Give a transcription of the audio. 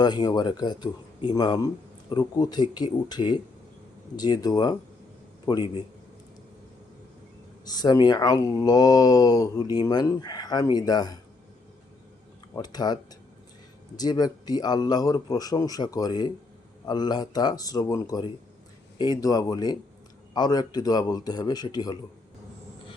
বারাকাতুহ। ইমাম রুকু থেকে উঠে যে দোয়া পড়িবে, সামি আল্লাহু লিমান হামিদাহ, অর্থাৎ যে ব্যক্তি আল্লাহর প্রশংসা করে আল্লাহ তা শ্রবণ করে। এই দোয়া বলে আরও একটি দোয়া বলতে হবে, সেটি হলো।